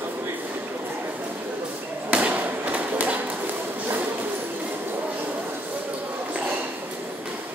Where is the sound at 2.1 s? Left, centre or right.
Right.